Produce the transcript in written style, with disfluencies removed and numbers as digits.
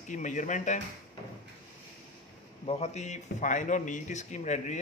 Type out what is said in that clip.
की मेजरमेंट है, बहुत ही फाइन और नीट इसकी एम्ब्रॉयडरी।